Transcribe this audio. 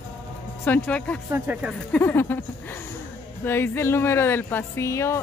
Son chuecas. Son chuecas. Ahí dice el número del pasillo.